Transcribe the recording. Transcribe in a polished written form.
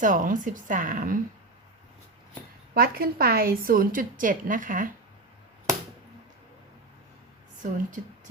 12 13 วัดขึ้นไป 0.7 นะคะ 0.7